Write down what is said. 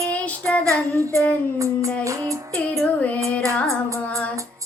ಇಷ್ಟದಂತೆನ್ನ ಇಟ್ಟಿರುವೆ Rama.